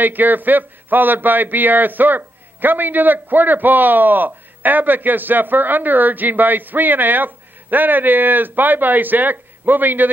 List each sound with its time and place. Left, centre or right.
0.0 s a man's voice: right